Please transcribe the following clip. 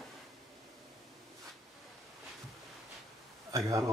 I got